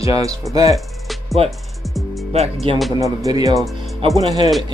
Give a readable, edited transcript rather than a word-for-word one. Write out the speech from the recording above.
Apologize for that, but back again with another video. I went ahead